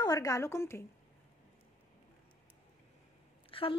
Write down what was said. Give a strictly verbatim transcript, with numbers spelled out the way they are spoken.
وارجع لكم تاني. خلص.